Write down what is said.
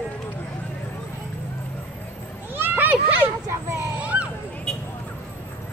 Hei, hei.